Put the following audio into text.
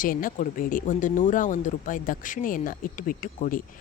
ಕೊಡಬೇಡಿ. ಒಂದು 101 ರೂಪಾಯಿ ದಕ್ಷಿಣೆಯನ್ನು ಇಟ್ಬಿಟ್ಟು ಕೊಡಿ.